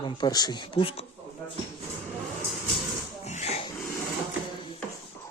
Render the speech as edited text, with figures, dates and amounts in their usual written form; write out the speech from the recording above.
Перший пуск.